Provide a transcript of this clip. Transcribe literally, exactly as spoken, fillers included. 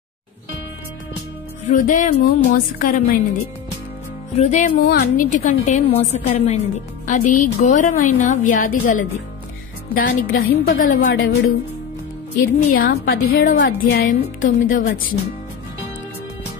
హృదయము మోసకరమైనది. హృదయము అన్నిటికంటే మోసకరమైనది. అది ఘోరమైన వ్యాధి గలది. దాని గ్రహింపగలవాడెవడు? ఇర్మియా పదిహేడవ అధ్యాయం తొమ్మిదవ వచనం.